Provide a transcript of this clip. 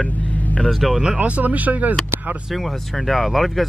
And let's go. And also, let me show you guys how the steering wheel has turned out. A lot of you guys